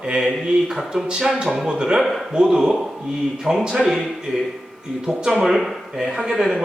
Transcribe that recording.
이 각종 치안 정보들을 모두 이 경찰이 이 독점을 하게 되는.